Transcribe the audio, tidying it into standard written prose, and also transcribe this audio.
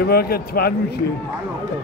Det var Tvanuše.